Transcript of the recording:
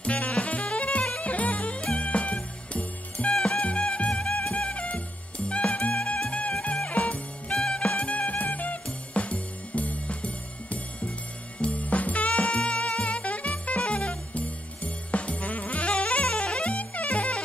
(no speech)